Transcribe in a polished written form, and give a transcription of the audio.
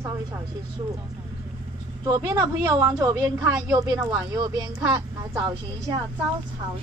稍微小心树。左边的朋友往左边看，右边的往右边看，来找寻一下招潮。